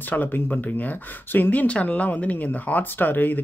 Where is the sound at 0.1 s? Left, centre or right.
Left.